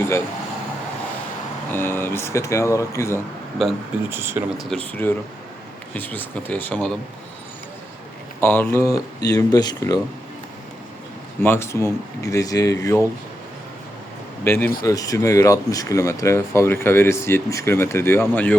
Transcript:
Güzel. Bisiklet genel olarak güzel. Ben 1300 kilometredir sürüyorum. Hiçbir sıkıntı yaşamadım. Ağırlığı 25 kilo. Maksimum gideceği yol benim ölçtüğüme göre 60 kilometre. Fabrika verisi 70 kilometre diyor ama yok.